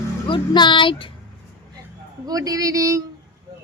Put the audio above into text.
Good night, good evening.